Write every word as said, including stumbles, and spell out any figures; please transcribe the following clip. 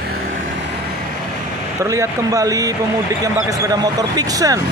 Terlihat kembali pemudik yang pakai sepeda motor Vixion.